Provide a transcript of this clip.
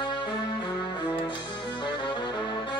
(no speech)